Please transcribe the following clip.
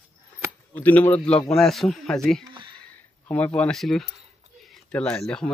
বহুত দিনৰ মূৰত ব্লগ বনাই আছোঁ। আজি সময় পোৱা নাছিলোঁ, এতিয়া লাহে লাহে সময়।